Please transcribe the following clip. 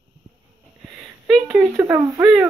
Ay, qué bicho tan feo.